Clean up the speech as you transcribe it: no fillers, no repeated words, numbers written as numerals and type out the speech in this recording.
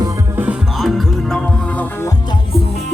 บางคืนนอนแล้วหัวใจสุข